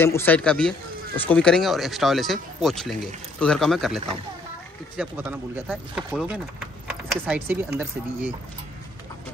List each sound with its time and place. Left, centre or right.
0.0 s speech: centre